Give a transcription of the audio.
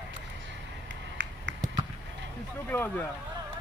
It's too close, yeah.